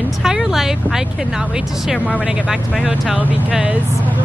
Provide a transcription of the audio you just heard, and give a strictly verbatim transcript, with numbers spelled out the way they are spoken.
Entire life. I cannot wait to share more when I get back to my hotel because